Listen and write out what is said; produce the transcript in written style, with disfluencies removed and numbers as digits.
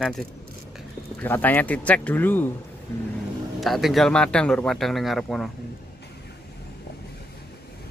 Nanti katanya dicek dulu. Tak tinggal madang lur, madang ning ngarep kono.